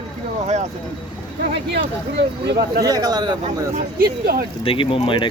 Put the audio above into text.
তো দেখি বোম্বাইটা।